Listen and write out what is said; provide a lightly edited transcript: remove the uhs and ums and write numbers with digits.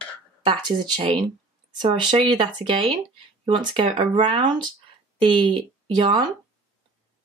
That is a chain. So I'll show you that again. You want to go around the yarn,